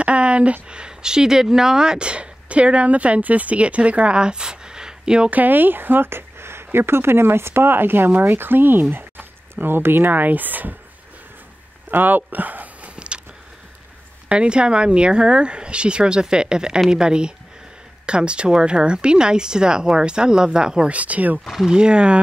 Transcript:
And she did not tear down the fences to get to the grass. You okay? Look, you're pooping in my spot again where I clean. It will be nice. Oh. Anytime I'm near her, she throws a fit if anybody comes toward her. Be nice to that horse. I love that horse too. Yeah.